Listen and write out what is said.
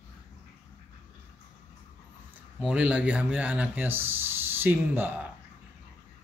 Molly lagi hamil anaknya Simba.